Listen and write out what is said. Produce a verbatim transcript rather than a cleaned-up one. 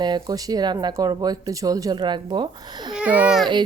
কষিয়ে রান্না করব, একটু ঝোল ঝোল রাখবো। তো এই।